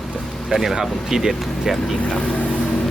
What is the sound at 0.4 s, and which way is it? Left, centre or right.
Speech, centre.